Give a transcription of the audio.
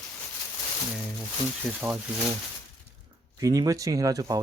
네, 5천원치 사가지고 비니 매칭 해가지고.